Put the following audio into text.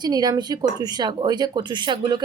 নিরামিষই কচুর শাক, ওই যে কচুর শাকগুলোকে।